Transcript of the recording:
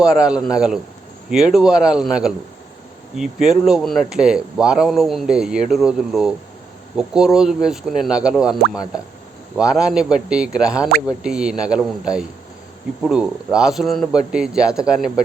వారాల నగలు. 7 వారాల నగలు ఈ పేరులో ఉన్నట్లే వారంలో ఉండే 7 రోజుల్లో ఒక్కో రోజు వేసుకునే నగలు అన్నమాట. వారాన్ని బట్టి, గ్రహాన్ని బట్టి ఈ నగలు ఉంటాయి. ఇప్పుడు రాసులను బట్టి, జాతకాన్ని బట్టి.